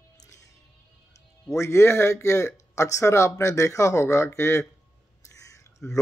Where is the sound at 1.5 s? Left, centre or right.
Left.